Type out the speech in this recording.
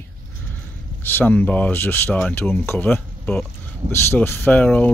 Sandbar's just starting to uncover, but there's still a fair old